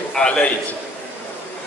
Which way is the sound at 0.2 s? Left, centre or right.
Left.